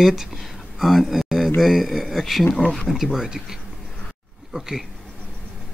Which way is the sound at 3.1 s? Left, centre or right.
Centre.